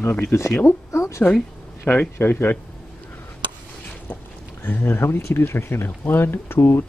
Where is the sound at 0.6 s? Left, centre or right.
Left.